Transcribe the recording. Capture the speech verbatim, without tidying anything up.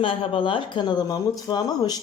Merhabalar, kanalıma, mutfağıma hoş